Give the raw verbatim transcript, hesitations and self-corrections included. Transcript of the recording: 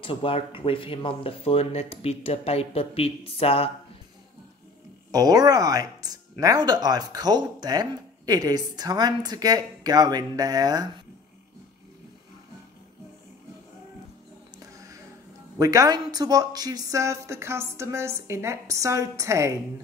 To work with him on the phone at Peter Piper Pizza. Alright, now that I've called them, it is time to get going there. We're going to watch you serve the customers in episode ten.